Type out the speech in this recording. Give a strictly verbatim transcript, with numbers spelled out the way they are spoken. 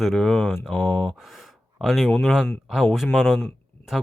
들은 어 아니 오늘 한, 한 오십만 원.